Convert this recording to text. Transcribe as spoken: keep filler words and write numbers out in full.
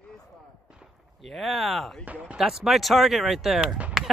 Yeah, that's my target right there.